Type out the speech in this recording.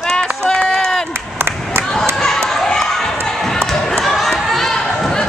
Ashlyn!